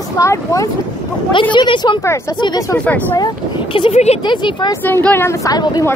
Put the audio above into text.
Slide once. Let's do this one first. Let's do this one first. Because if we get dizzy first, then going down the slide will be more.